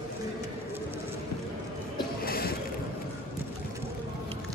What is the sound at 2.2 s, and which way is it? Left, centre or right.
Music, left.